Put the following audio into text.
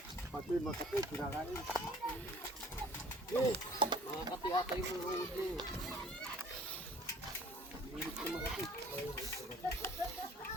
Pati makati, kinakain. Eh, mga kati ata yung mga uod niya eh. Mahilig sa makati.